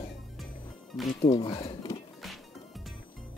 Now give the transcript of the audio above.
Готово.